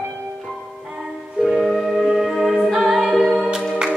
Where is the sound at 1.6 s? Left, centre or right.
Centre.